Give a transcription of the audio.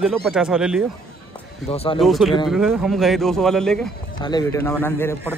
लो 50 वाले लियो, 200 हम गए 200 वाला लेके। साले वीडियो ना बना दे रहे।